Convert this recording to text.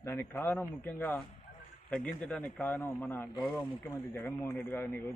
దానికి కారణం ముఖ్యంగా తగ్గించడానికి కారణం మన గౌరవ ముఖ్యమంత్రి జగన్మోహన్ రెడ్డి గారిని ఈరోజు.